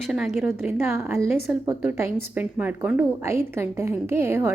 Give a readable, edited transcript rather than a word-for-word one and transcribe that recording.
ಆಗಿರೋದ್ರಿಂದ ಅಲ್ಲೇ ಸ್ವಲ್ಪ ಹೊತ್ತು ಟೈಮ್ ಸ್ಪೆಂಡ್ ಮಾಡಿಕೊಂಡು 5 ಗಂಟೆ ಹಾಗೆ.